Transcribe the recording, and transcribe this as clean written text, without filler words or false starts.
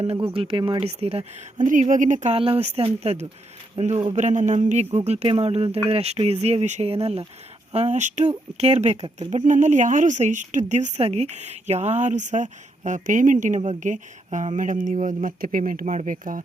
Google pay ಮಾಡಿಸ್ತೀರಾ ಅಂದರೆ ಇವಾಗಿನ ಕಾಲಾವಸ್ಥೆ ಅಂಥದ್ದು. ಒಂದು ಒಬ್ಬರನ್ನು ನಂಬಿ ಗೂಗಲ್ ಪೇ ಮಾಡೋದು ಅಂತ ಹೇಳಿದ್ರೆ ಅಷ್ಟು ಈಸಿಯ ವಿಷಯ ಏನಲ್ಲ, ಅಷ್ಟು ಕೇರ್ ಬೇಕಾಗ್ತದೆ. ಬಟ್ ನನ್ನಲ್ಲಿ ಯಾರೂ ಸಹ ಇಷ್ಟು ದಿವಸ ಆಗಿ ಯಾರೂ ಸಹ ಪೇಮೆಂಟಿನ ಬಗ್ಗೆ, ಮೇಡಮ್ ನೀವು ಅದು ಮತ್ತೆ ಪೇಮೆಂಟ್ ಮಾಡಬೇಕಾ?